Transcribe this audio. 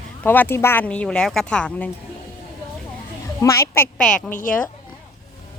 เพราะว่าที่บ้านมีอยู่แล้วกระถางหนึ่ง ไม้แปลกๆมีเยอะ